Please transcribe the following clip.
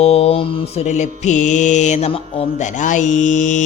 ഓം സുരലഭ്യേ നമ. ഓം ധനായേ.